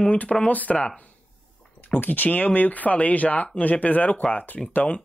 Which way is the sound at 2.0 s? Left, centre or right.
Left.